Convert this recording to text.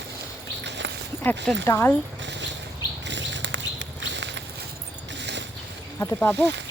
একটা ডাল হাতে পাবো।